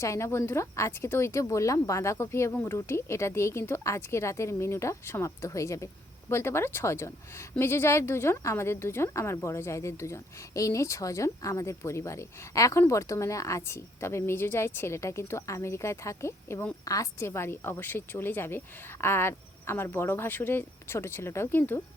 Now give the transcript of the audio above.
চাই না বন্ধুরা। আজকে তো ওই যে বললাম বাঁধাকপি এবং রুটি, এটা দিয়েই কিন্তু আজকে রাতের মেনুটা সমাপ্ত হয়ে যাবে। বলতে পারো ছজন, মেজো জায়ের দুজন, আমাদের দুজন, আমার বড় জায়েদের দুজন, এই নিয়ে ছজন আমাদের পরিবারে এখন বর্তমানে আছি। তবে মেজো জায়ের ছেলেটা কিন্তু আমেরিকায় থাকে এবং আসছে বাড়ি, অবশ্যই চলে যাবে। আর আমার বড় ভাসুরের ছোটো ছেলেটাও কিন্তু।